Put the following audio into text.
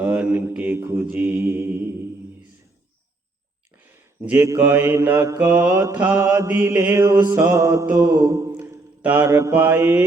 খুঁজিস। যে কয় না কথা দিলেও শত, তার পায়ে।